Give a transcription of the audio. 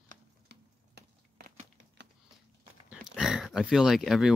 I feel like everyone.